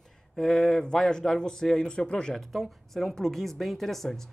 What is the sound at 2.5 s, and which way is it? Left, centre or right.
Speech, centre.